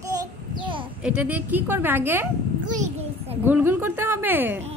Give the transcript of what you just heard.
এটা দিয়ে কি করবে আগে? গুলগুল করতে হবে।